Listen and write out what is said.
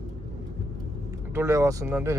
Dur levhasından dönüp.